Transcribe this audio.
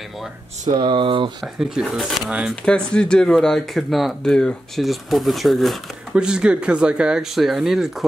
Anymore. So I think it was time. Cassidy did what I could not do. She just pulled the trigger, which is good because like I needed